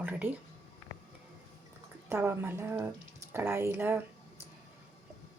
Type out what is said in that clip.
Already தவா மேலே கடாயில்.